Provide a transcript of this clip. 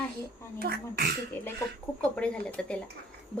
आहे आणि म्हटलं ठीक आहे, लाईक खूप कपडे झाले आता त्याला.